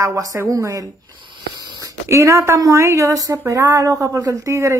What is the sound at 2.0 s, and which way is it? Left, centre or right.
Speech, right.